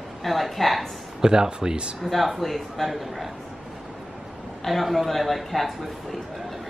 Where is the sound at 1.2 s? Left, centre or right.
Right.